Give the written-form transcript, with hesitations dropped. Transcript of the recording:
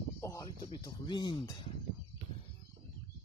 Oh, a little bit of wind.